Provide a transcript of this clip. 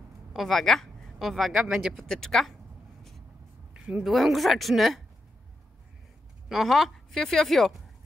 Uwaga, uwaga, będzie potyczka. Byłem grzeczny. Oho, fiu, fiu, fiu.